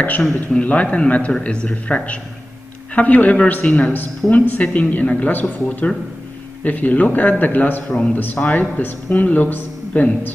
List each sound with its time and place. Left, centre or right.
0.2 s a man's voice: centre
0.7 s speech: left